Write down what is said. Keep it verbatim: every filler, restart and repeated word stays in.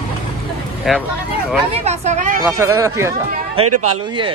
বাছৰ কাৰণে ৰখি আছা? সেইটো পালোহিয়ে।